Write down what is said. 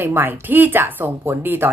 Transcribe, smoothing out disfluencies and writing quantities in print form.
หม่ๆ ที่จะส่งผลดีต่อ